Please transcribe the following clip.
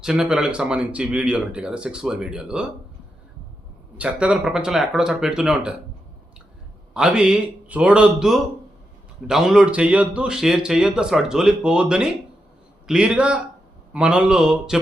చిన్నపిల్లలకి సంబంధించి వీడియోలు ఉంటాయి కదా, సెక్సువల్ వీడియోలు, చెత్త ప్రపంచంలో ఎక్కడో చోట పెడుతూనే ఉంటారు. అవి చూడొద్దు, డౌన్లోడ్ చేయొద్దు, షేర్ చేయొద్దు, అసలు వాటి జోలికి పోవద్దని క్లియర్గా మనోళ్ళు.